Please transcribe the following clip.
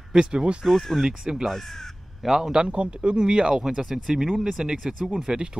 Bist bewusstlos und liegst im Gleis. Ja, und dann kommt irgendwie, auch wenn es das in 10 Minuten ist, der nächste Zug und fährt dich tot.